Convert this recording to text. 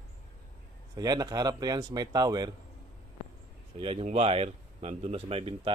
So yan, nakaharap na yan sa may tower. So yan yung wire, nandun na sa may bintana.